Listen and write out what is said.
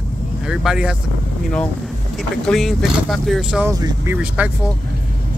Everybody has to keep it clean, pick up after yourselves, be respectful.